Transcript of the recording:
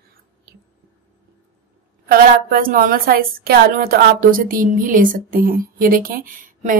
अगर आपके पास normal size के आलू हैं तो आप 2 से 3 भी ले सकते हैं। ये देखें, मैं